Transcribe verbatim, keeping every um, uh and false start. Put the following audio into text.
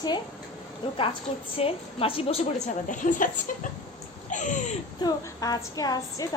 তো কাজ করছে, মাসি বসে পড়েছে, আবার দেখা যাচ্ছে। তো আজকে আসছে।